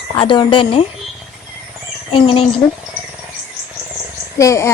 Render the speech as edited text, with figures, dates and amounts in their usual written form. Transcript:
അതുകൊണ്ട് തന്നെ എങ്ങനെയെങ്കിലും.